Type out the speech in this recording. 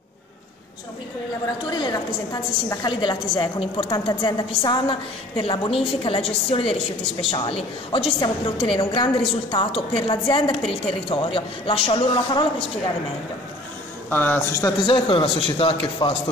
Sono qui con i lavoratori e le rappresentanze sindacali della Teseco, un'importante azienda pisana per la bonifica e la gestione dei rifiuti speciali. Oggi stiamo per ottenere un grande risultato per l'azienda e per il territorio. Lascio a loro la parola per spiegare meglio. La società Teseco è una società che fa